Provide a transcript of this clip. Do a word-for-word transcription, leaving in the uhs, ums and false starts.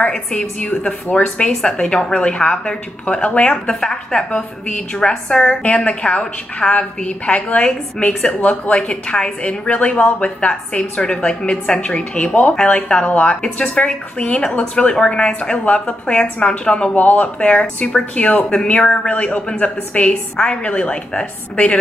It saves you the floor space that they don't really have there to put a lamp. The fact that both the dresser and the couch have the peg legs makes it look like it ties in really well with that same sort of like mid-century table. I like that a lot. It's just very clean. It looks really organized. I love the plants mounted on the wall up there. Super cute. The mirror really opens up the space. I really like this. They did